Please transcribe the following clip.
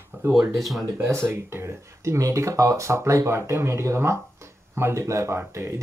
අපි voltage මල්ටිප්ලයර් circuit එකට. ඉතින් මේ ටික power supply part එක, මේ ටික තමයි මල්ටිප්ලයර් පාර්ට් එක.